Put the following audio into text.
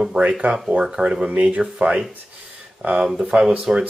A breakup or a card of a major fight. The Five of Swords.